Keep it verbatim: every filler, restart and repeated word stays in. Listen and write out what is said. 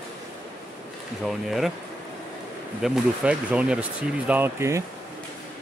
Žolněr. Jde mu Dufek, Žolněr střílí z dálky.